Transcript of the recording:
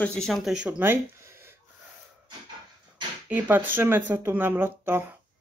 67. I patrzymy, co tu nam lotto.